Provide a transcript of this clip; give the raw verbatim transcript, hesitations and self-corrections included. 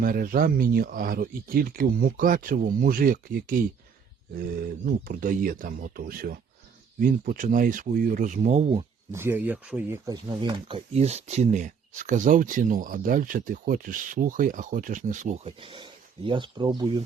Мережа Міні-Агро, і тільки в Мукачево мужик, який е, ну, продає там ото все, він починає свою розмову, з- якщо є якась новинка, із ціни. Сказав ціну, а далі ти хочеш слухай, а хочеш не слухай. Я спробую.